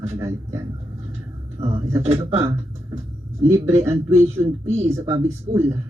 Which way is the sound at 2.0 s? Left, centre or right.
Right.